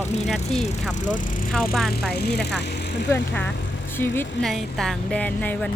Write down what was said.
มีหน้าที่ขับรถเข้าบ้านไปนี่แหละค่ะ เพื่อนๆคะชีวิตในต่างแดนในวัน